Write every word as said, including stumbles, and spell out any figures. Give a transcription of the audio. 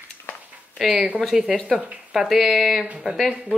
Eh, ¿Cómo se dice esto? Paté, paté.